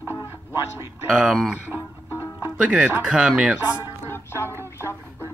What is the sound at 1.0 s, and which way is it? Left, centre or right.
Speech, centre.